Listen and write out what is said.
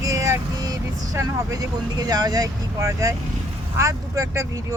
আর কি ডিসিশন হবে যে কোন দিকে যাওয়া যায়, কি করা যায়। আর দুটো একটা ভিডিও।